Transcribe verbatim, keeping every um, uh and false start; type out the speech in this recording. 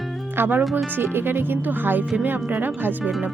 আবারও বলছি, এখানে কিন্তু হাই ফ্লেমে আপনারা ভাজবেন না।